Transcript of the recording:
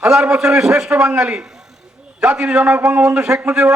হাজার বছরের শ্রেষ্ঠ বাঙালি জাতির জনক বঙ্গবন্ধু শেখ মুজিবুর।